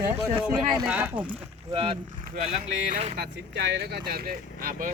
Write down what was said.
เสือซื้อให้เลยครับผม เผื่อลังเลแล้วตัดสินใจแล้วก็จะได้เบอร์